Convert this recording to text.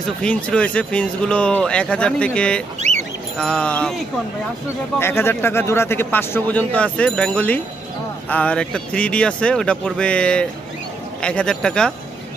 কিছু ফিঞ্চ রয়েছে, ফিঞ্চগুলো 1000 থেকে 1000 টাকা জোড়া থেকে 500 পর্যন্ত আছে বেঙ্গলি। আর একটা 3D আছে, ওটা পড়বে 1000 টাকা।